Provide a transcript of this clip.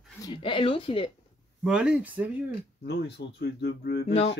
Et l'autre, il est... Bah allez, sérieux. Non, ils sont tous les deux bleus et beige. Non.